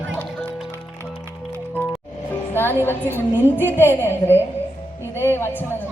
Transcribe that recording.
ನಾನಿವತ್ತಿಲ್ಲಿ ನಿಂತಿದ್ದೇನೆ ಅಂದ್ರೆ ಇದೇ ವಚನ.